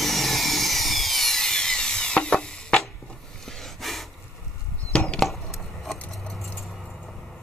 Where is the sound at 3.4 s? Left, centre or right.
Centre.